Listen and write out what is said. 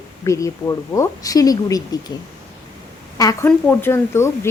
বেরিয়ে পড়ব শিলিগুড়ির দিকে। এখন পর্যন্ত।